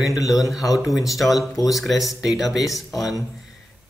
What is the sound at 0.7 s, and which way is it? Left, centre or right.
Speech, left.